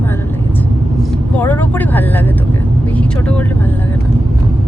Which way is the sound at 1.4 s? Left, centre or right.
Centre.